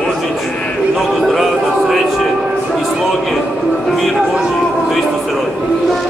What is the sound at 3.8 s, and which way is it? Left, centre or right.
Speech, centre.